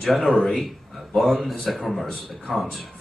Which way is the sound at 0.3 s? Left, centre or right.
Centre.